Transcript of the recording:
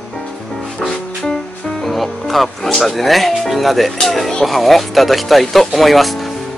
このタープの下でね、みんなで、ご飯をいただきたいと思います。